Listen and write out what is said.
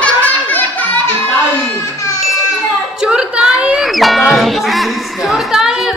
Curtain. Curtain.